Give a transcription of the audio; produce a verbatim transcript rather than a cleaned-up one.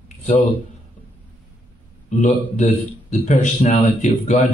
So, look, the, the personality of Godhead.